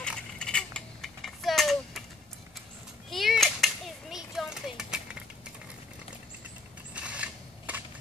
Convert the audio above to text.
So here is me jumping.